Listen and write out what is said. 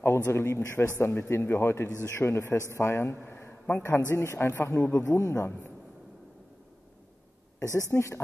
Auch unsere lieben Schwestern, mit denen wir heute dieses schöne Fest feiern, man kann sie nicht einfach nur bewundern. Es ist nicht